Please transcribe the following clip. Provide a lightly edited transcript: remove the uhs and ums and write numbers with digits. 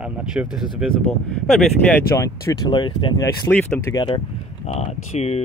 I'm not sure if this is visible, but basically I joined two tiller extensions. I sleeved them together to